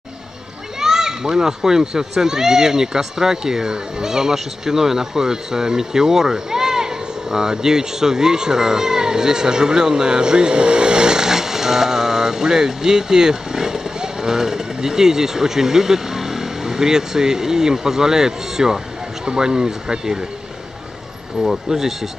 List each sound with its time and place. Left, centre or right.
0.7 s a child's voice: centre
21.4 s speech: centre